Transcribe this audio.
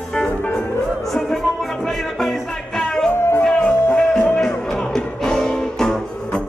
So come on, wanna play the bass like Daryl. Daryl, hit it for me. Come on.